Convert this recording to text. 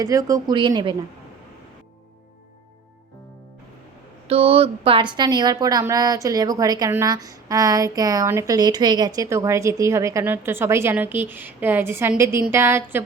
দিলেও কেউ কুড়িয়ে নেবে না। তো পার্সটা নেওয়ার পর আমরা চলে যাব ঘরে, কেননা অনেকটা লেট হয়ে গেছে, তো ঘরে যেতেই হবে। কারণ তো সবাই জানো কি যে সানডে দিনটা।